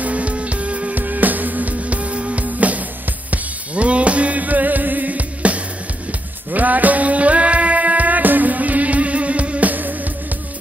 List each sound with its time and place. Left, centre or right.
0.0 s music: right